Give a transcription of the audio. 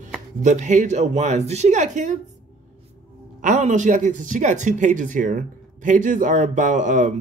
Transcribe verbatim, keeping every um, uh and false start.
The Page of Wands. Does she got kids? I don't know if she got kids. She got two pages here. Pages are about um.